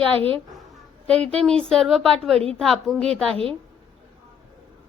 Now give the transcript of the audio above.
आहे. तर इथे मी सर्व पाटवडी थापून घेत आहे.